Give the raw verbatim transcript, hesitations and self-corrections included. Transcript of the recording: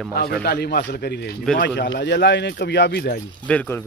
अपनी तालीम हासिल करी रहे जी। माशाअल्लाह जी, अल्लाह इन्हें कामयाबी दे जी। बिल्कुल।